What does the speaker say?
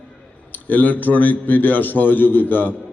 Electronic মিডিয়ার সহযোগিতা।